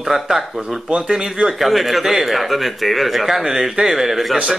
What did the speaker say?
Contrattacco sul Ponte Milvio e cadde nel Tevere. Cadde nel Tevere, e cadde nel Tevere, perché se